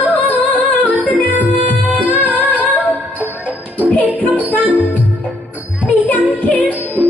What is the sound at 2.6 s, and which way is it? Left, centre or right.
Music, left.